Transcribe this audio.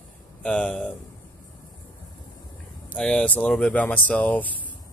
I guess a little bit about myself.